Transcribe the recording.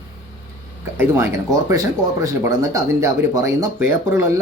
ഇത് വാങ്ങിക്കണം. കോർപ്പറേഷനിൽ പോകണം. എന്നിട്ട് അതിന്റെ അവർ പറയുന്ന പേപ്പറുകളെല്ലാം.